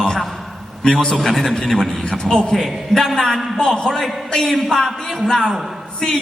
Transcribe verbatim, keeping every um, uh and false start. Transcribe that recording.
ครับ มีความสุขกันให้เต็มที่ในวันนี้ครับผม โอเค ดังนั้นบอกเขาเลยธีมปาร์ตี้ของเรา See.